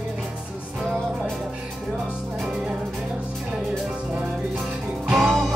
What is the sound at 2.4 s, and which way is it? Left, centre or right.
Music, centre.